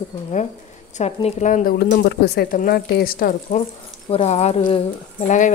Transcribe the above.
சேர்த்துக்கோங்க. சட்னிக்கெலாம் இந்த உளுந்தம்பருப்பு சேர்த்தோம்னா டேஸ்ட்டாக இருக்கும். ஒரு 6 மிளகாய்.